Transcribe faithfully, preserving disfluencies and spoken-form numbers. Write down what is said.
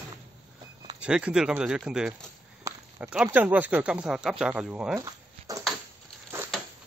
제일 큰 데를 갑니다. 제일 큰 데. 깜짝 놀라실 거예요. 깜짝, 깜짝 가지고. 에?